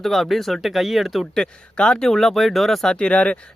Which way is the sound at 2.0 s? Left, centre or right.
Centre.